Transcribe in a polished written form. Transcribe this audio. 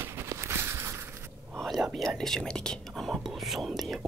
Hala bir yerleşemedik ama bu son diye.